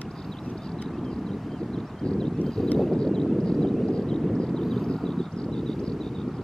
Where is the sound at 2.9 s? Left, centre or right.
Centre.